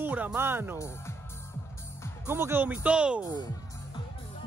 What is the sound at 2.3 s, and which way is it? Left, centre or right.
Speech, centre.